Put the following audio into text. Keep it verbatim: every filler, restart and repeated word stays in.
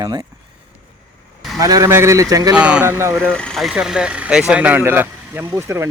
ആണ്. മലയോര മേഖലയിൽ ചെങ്കല്ലിനോടുന്ന ഒരു ഐഷറിന്റെ ഐഷറിന്റെ വണ്ടി അല്ലേ? എം ബൂസ്റ്റർ വണ്ടി.